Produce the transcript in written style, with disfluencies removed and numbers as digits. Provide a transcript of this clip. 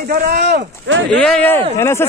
इधर आओ। ये NSS।